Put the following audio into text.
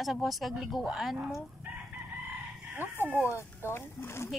Sa buwas kag liguan mo. Napugod doon.